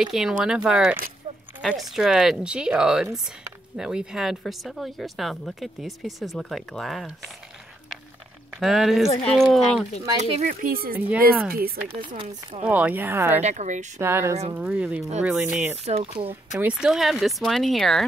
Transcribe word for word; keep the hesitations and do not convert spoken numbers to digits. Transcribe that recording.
Taking one of our extra geodes that we've had for several years now. Look at these pieces, look like glass. That is cool. My favorite piece is yeah. this piece. Like this one's going oh yeah, for decoration. That is really, really neat. So cool. And we still have this one here.